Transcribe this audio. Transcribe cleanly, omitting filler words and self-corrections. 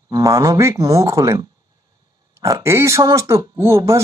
মানবিক মুখ হলেন। আর এই সমস্ত কু অভ্যাস।